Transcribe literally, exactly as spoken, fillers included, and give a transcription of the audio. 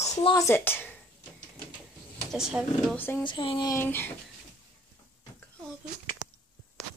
Closet. Just have little things hanging. Closet.